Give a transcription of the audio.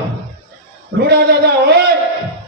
રૂડા દાદા હોય.